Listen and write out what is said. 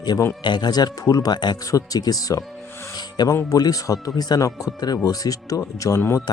এবং 1000 ফুল বা 100 চিকিৎসক। এবং বলি শতভিষা নক্ষত্রের বৈশিষ্ট্য, জন্ম।